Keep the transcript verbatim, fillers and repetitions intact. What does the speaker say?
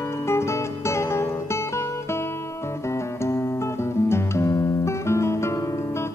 (no speech)